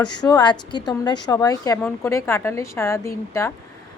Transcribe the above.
আজকে তোমরা সবাই কেমন করে কাটালে সারা দিনটা?